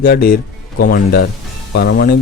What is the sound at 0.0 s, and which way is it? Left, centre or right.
Speech, left.